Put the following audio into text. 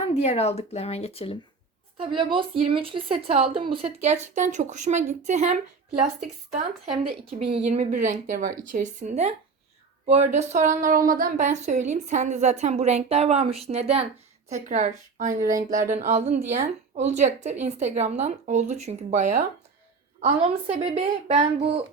Diğer aldıklarıma geçelim. Stabilo Boss 23'lü seti aldım. Bu set gerçekten çok hoşuma gitti. Hem plastik stand hem de 2021 renkleri var içerisinde. Bu arada soranlar olmadan ben söyleyeyim. Sen de zaten bu renkler varmış. Neden tekrar aynı renklerden aldın diyen olacaktır. Instagram'dan oldu çünkü bayağı. Almamın sebebi ben bu